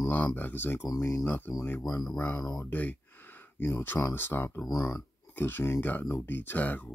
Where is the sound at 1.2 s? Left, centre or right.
Left.